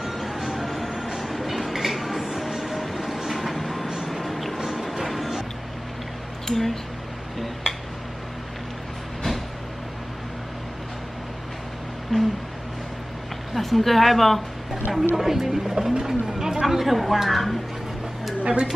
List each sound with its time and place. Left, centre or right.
0.0 s a sound: centre
1.3 s train: centre
4.6 s a sound: centre
4.8 s music: centre
6.4 s speech: centre
7.3 s a sound: centre
12.1 s a sound: left
13.6 s a woman's voice: centre
14.7 s speech: centre
15.9 s bird: centre
16.6 s a woman's voice: centre
18.4 s speech: right